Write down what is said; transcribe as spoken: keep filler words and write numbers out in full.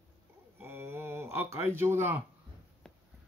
おー、赤いジョーダン。